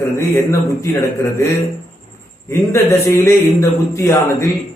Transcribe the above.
என்ன புத்தி நடக்கிறது, இந்த தசையிலே இந்த புத்தியானதில்.